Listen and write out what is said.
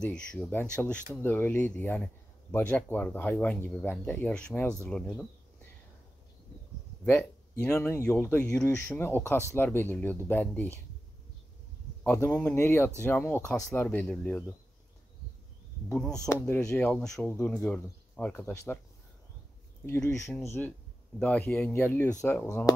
Değişiyor. Ben çalıştığımda öyleydi. Yani bacak vardı hayvan gibi bende. Yarışmaya hazırlanıyordum. Ve inanın yolda yürüyüşümü o kaslar belirliyordu, ben değil. Adımımı nereye atacağımı o kaslar belirliyordu. Bunun son derece yanlış olduğunu gördüm arkadaşlar. Yürüyüşünüzü dahi engelliyorsa o zaman